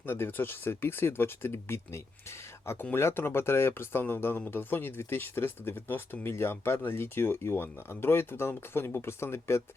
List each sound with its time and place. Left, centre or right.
0.0 s speech: left